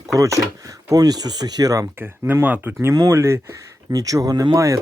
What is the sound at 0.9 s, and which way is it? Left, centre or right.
Speech, right.